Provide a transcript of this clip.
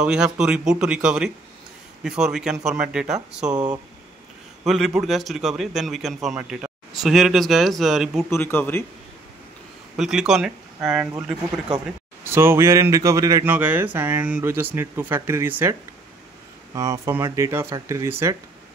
We have to reboot to recovery before we can format data. So we'll reboot guys to recovery, then we can format data. So here it is guys, reboot to recovery. We'll click on it and we'll reboot to recovery. So we are in recovery right now guys, and we just need to factory reset, format data, factory reset.